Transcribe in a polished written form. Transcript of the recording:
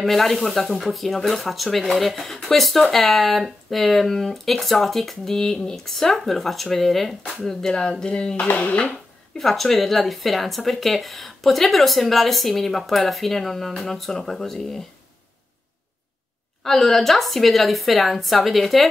Me l'ha ricordato un pochino, ve lo faccio vedere. Questo è Exotic di NYX, ve lo faccio vedere, delle lingerie. Vi faccio vedere la differenza perché potrebbero sembrare simili, ma poi alla fine non sono poi così. Allora, già si vede la differenza, vedete?